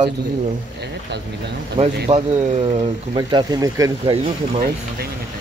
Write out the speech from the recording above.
Padre do Milão. É, Padre do Milão. Mas o padre, como é que tá? Tem mecânico aí? Não tem mais? Não tem mecânico.